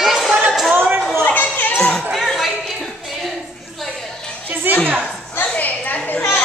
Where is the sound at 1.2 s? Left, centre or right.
Left.